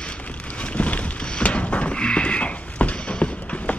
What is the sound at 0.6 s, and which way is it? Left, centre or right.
Horse, left.